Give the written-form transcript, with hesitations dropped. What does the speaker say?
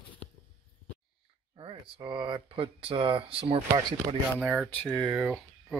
All right, so I put some more epoxy putty on there to go